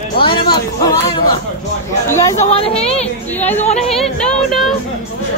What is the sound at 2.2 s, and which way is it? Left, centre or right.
Speech, centre.